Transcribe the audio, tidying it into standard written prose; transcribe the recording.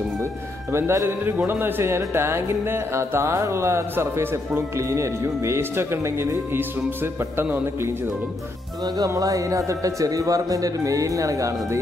അപ്പോൾ എന്തായാലും ഇതിന്റെ ഒരു ഗുണം എന്ന് വെച്ച് കഴിഞ്ഞാൽ ടാങ്കിന്റെ താഴെയുള്ള സർഫേസ് എപ്പോഴും ക്ലീൻ ആയിരിക്കും. വേസ്റ്റ് ഒക്കെ ഉണ്ടെങ്കിൽ ഈ ഷ്രിംപ്സ് പെട്ടെന്ന് വന്ന് ക്ലീൻ ചെയ്തോളും. അപ്പോൾ നിങ്ങൾക്ക് നമ്മളെ ഇതിനകത്തിട്ട ചെറിയ ബാർബിന്റെ ഒരു മെയിലിനാണ് കാണുന്നത്.